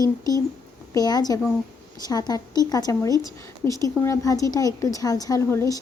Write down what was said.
3টি পেঁয়াজ এবং 7-8টি কাঁচামরিচ। মিষ্টি কুমড়া ভাজিটা একটু ঝাল ঝাল হলে।